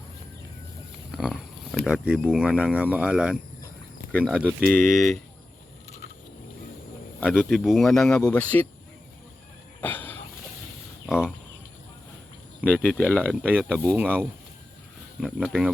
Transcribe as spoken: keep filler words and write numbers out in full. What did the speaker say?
Oh, adda ti bunga na nga maalan. Ken adu ti adu ti bunga na nga babasit. Oh. Dito ti alaan tayo tabungaw. Na, natin nga.